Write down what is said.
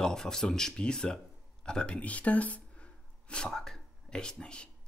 Drauf, auf so einen Spießer. Aber bin ich das? Fuck, echt nicht.